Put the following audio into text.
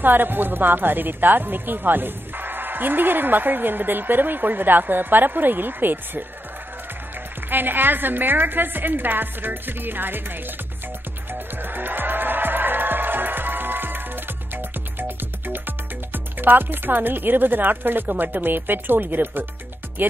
அதிகாரப்பூர்வமாக அறிவித்தார் நிக்கி ஹாலே. இந்தியரின் மகள் என்பதில் பெருமை கொள்வதாக பரப்புரையில் பேச்சு. And as America's ambassador to the United Nations. பாகிஸ்தானில் 20 நாட்களுக்கு மட்டுமே பெட்ரோல் இருப்பு.